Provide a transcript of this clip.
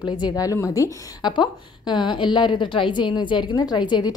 Apply ചെയ്താലും മതി. അപ്പോൾ എല്ലാവരും ഇത് ട്രൈ ചെയ്യുമെന്ന് വിചാരിക്കുന്നു. ട്രൈ ചെയ്തിട്ട്.